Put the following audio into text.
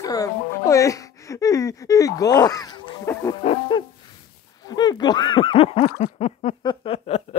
Wait, he gone. He gone.